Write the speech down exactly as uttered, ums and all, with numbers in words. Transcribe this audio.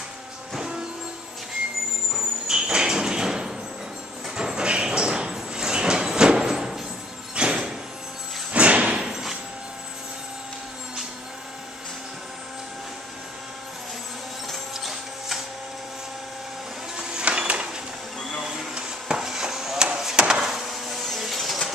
Put another one in there?